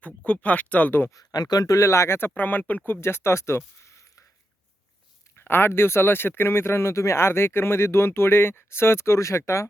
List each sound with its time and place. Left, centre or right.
0.3 s speech: left
1.1 s speech: left
2.1 s speech: left
3.8 s a sound: left
5.4 s speech: left